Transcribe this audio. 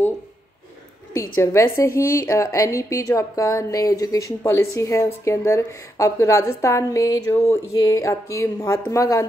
Teacher. वैसे ही NEP जो आपका नई एजुकेशन पॉलिसी है उसके अंदर आपको राजस्थान में जो ये आपकी महात्मा गांधी।